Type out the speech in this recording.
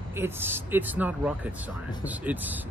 It's not rocket science. It's